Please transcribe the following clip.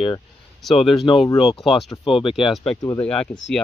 So there's no real claustrophobic aspect with it. I can see